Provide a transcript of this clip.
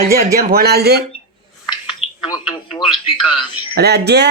આલજે અજ્જે phone આલજે. બોલ speaker. અરે અજ્જે.